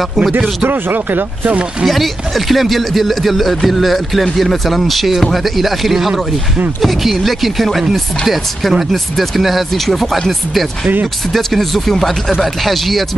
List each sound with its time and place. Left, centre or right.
0.7 s speech: right
1.9 s speech: centre